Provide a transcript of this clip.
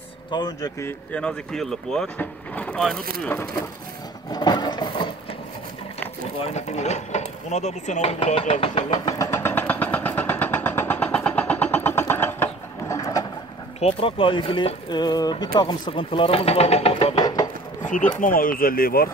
Ta önceki en az 2 yıllık bu ağaç aynı duruyor. O da aynı duruyor. Buna da bu sene uygulayacağız inşallah. Toprakla ilgili bir takım sıkıntılarımız var burada tabii. Su tutmama özelliği var.